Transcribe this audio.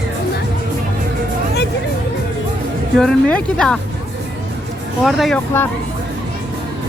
Görünmüyor ki daha. Orada yoklar.